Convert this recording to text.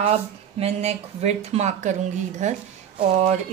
अब मैं नेक width mark करूँगी इधर और।